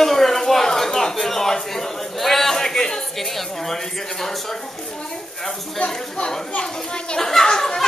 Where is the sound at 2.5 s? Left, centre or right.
Left.